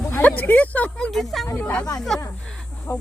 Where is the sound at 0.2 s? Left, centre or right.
Left.